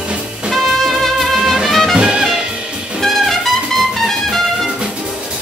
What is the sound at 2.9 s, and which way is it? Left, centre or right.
Brass instrument, centre.